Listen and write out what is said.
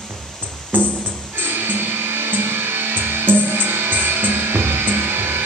(no speech)